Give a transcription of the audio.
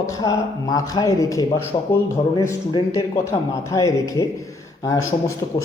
কথা মাথায় রেখে বা সকল ধরনের স্টুডেন্টের কথা মাথায় রেখে সমস্ত।